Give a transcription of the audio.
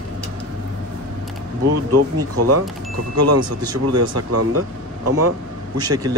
Bu Dobni Cola, Coca-Cola'nın satışı burada yasaklandı. Ama bu şekilde.